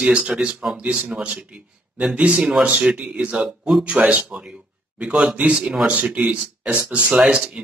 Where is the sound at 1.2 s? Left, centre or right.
Right.